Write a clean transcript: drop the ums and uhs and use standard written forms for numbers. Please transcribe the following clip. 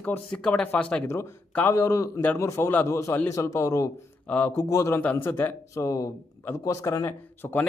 ಅವ್ರು ಸಿಕ್ಕಾಪಟ್ಟೆ ಫಾಸ್ಟ್ ಆಗಿದ್ರು. ಕಾವ್ಯ ಅವರು ಒಂದು 2-3 ಫೌಲ್ ಆದವು. ಸೊ ಅಲ್ಲಿ ಸ್ವಲ್ಪ ಅವರು ಕುಗ್ಗು ಹೋದ್ರು ಅಂತ ಅನಿಸುತ್ತೆ. ಸೊ ಅದಕ್ಕೋಸ್ಕರನೇ ಸೊ ಕೊನೆ.